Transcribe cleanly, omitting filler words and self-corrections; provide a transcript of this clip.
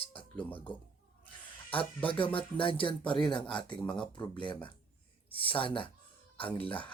At lumago. At bagamat nandyan pa rin ang ating mga problema, sana ang lahat.